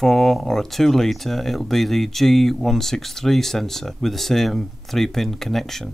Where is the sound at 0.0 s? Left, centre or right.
Centre.